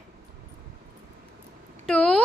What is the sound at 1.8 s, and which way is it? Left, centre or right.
Speech, centre.